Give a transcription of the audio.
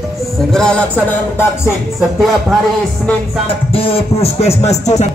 Segera laksanakan vaksin setiap hari Senin sampai di Puskesmas.